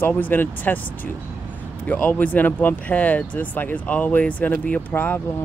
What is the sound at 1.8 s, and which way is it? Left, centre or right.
Speech, left.